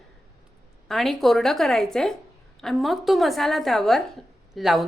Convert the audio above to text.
आणि कोरडं करायचे आणि मग तो मसाला त्यावर लावून.